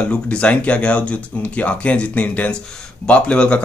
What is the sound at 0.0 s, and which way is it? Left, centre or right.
Speech, left.